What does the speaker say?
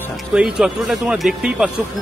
তো এই চত্বরটা তোমরা দেখতেই পাচ্ছ।